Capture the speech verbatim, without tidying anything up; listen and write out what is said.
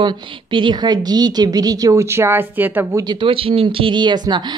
Переходите, берите участие, это будет очень интересно.